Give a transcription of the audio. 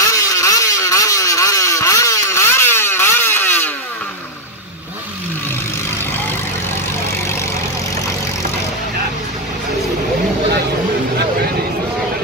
(no speech)